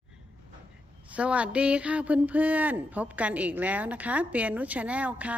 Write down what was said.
สวัสดีค่ะเพื่อนๆ พบกันอีกแล้วนะคะเปียนุช Channel ค่